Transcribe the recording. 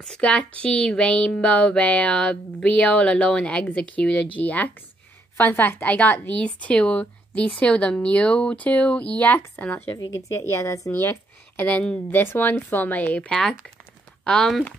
Scratchy Rainbow Rare Real Alolan Exeggutor GX. Fun fact, I got these two, the Mewtwo EX. I'm not sure if you can see it. Yeah, that's an EX. And then this one from a pack.